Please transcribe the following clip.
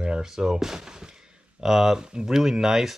There. So really nice.